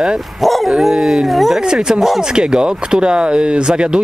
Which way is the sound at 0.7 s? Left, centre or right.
Centre.